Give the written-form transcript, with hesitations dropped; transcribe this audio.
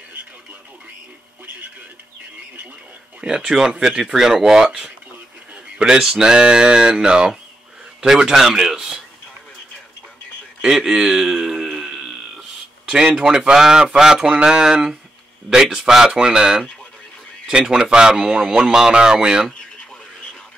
Yeah, 250, 300 watts. But it's not, no. Tell you what time it is. It is 10:25, 5:29. Date is 5:29. 10:25 in the morning, 1 mile an hour wind.